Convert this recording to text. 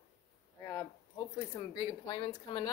I got hopefully some big appointments coming up.